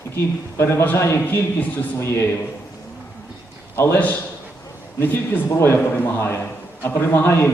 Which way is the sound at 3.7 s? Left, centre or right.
Left.